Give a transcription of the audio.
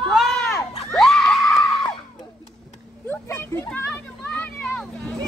You take it out of the water.